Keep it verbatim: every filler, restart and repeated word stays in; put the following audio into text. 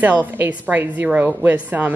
Myself a Sprite Zero with some.